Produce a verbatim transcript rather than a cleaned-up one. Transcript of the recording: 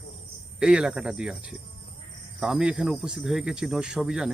এই এলাকাটা দিয়ে আছে। তা আমি এখানে উপস্থিত হয়ে গেছি নৈশ অভিযানে।